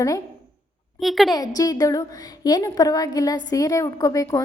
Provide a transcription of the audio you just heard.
ಈ ಕಡೆ ಅಜ್ಜಿ ಇದ್ದವಳು, ಏನು ಪರವಾಗಿಲ್ಲ, ಸೀರೆ ಉಟ್ಕೋಬೇಕು.